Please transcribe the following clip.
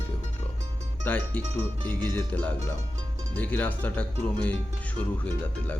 উঠল। তাই একটু এগিয়ে যেতে লাগলাম। দেখি রাস্তাটা ক্রমেই সরু হয়ে যেতে লাগলো।